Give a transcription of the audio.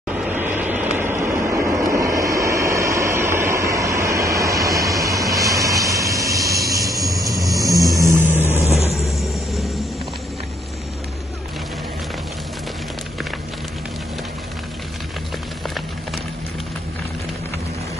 (no speech)